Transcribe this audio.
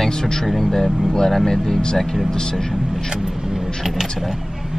Thanks for treating, babe. I'm glad I made the executive decision that we were treating today.